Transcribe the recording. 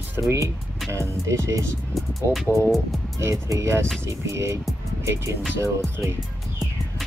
3 and this is Oppo A3s CPH 1803.